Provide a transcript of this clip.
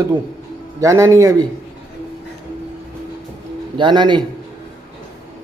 तू जाना नहीं अभी, जाना नहीं।